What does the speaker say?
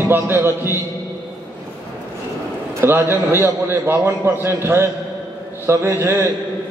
बातें रखी। राजन भैया बोले 52% है, सबे जे।